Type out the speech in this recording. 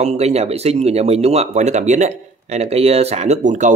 Trong cái nhà vệ sinh của nhà mình đúng không ạ, vòi nước cảm biến đấy, hay là cái xả nước bồn cầu.